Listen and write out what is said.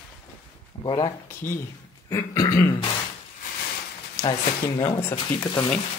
Agora aqui... Ah, essa aqui não, essa fica também.